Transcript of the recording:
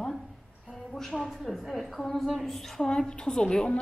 Boşaltırız. Evet, kavanozların üstü falan hep toz oluyor. Onları